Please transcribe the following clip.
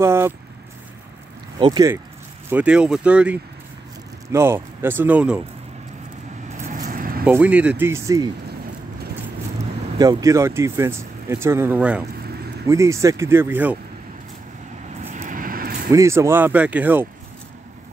Okay. But they over 30? No, that's a no-no. But we need a DC that will get our defense and turn it around. We need secondary help. We need some linebacking help.